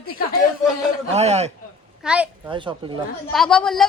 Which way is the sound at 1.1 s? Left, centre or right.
Right.